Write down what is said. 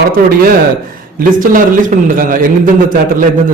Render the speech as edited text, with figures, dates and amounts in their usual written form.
படத்தோடைய லிஸ்ட் எல்லாம் ரிலீஸ் பண்ணிருக்காங்க. எந்தெந்த தேட்டர்ல எந்தெந்த.